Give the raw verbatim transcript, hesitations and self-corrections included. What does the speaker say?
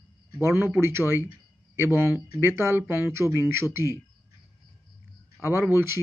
বর্ণপরিচয় এবং বেতাল পঞ্চবিংশতি। আবার বলছি।